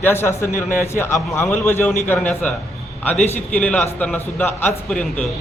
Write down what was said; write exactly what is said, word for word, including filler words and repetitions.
त्या शासन निर्णयाची अंमलबजावणी करण्याचा आदेशित केलेला असताना सुद्धा आजपर्यंत.